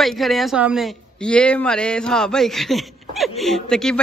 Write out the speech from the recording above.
भाई खड़े हैं सामने, ये हमारे साहब भाई खड़े हैं। तकी।